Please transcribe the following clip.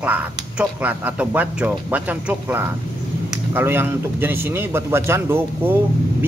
Coklat atau bacok, bacan coklat. Kalau yang untuk jenis ini batu bacan Doko.